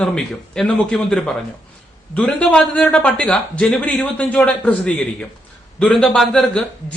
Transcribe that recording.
നിർമ്മിക്കും എന്ന് മുഖ്യമന്ത്രി പറഞ്ഞു. ദുരന്തബാധിതരുടെ പട്ടിക ജനുവരി 25ഓടെ പ്രസിദ്ധീകരിക്കും. ദുരന്തബാധിതർക്ക്